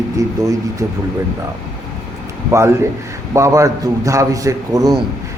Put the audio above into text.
দই দিতে ভুলবেন না। পারলে বাবার দুগ্ধাভিষেক করুন।